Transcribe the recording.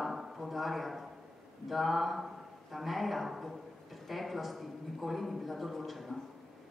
Poudarjati, da ta meja v preteklosti nikoli ni bila določena.